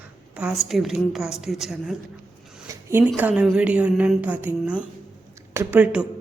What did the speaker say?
Positive bring positive channel. இன்றைக்கான video என்னன்னு பார்த்தீங்கன்னா 222.